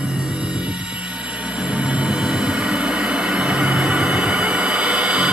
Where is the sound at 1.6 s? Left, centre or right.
Centre.